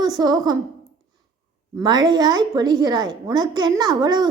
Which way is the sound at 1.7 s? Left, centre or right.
Centre.